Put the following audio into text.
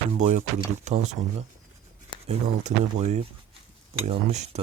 Tüm boya kuruduktan sonra ön altını boyayıp boyanmış.